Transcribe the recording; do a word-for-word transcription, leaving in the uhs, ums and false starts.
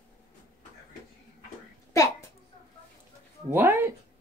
Bet. What?